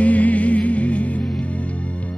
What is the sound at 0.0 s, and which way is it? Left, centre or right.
Music, left.